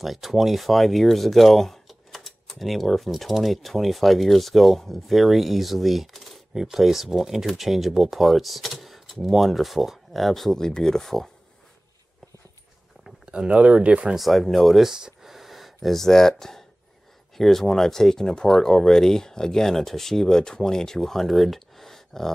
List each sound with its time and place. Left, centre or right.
0.0 s speech: centre
13.0 s a sound: centre
13.5 s speech: right
14.1 s speech: centre
14.9 s a sound: centre
17.4 s speech: centre